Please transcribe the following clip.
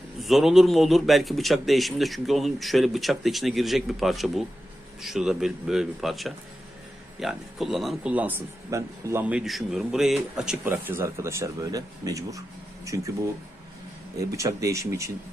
Zor olur mu olur belki bıçak değişiminde, çünkü onun şöyle bıçak da içine girecek bir parça bu. Şurada böyle, böyle bir parça. Yani kullanan kullansın. Ben kullanmayı düşünmüyorum. Burayı açık bırakacağız arkadaşlar böyle mecbur. Çünkü bu bıçak değişimi için.